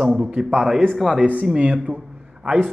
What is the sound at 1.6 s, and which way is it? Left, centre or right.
Speech, right.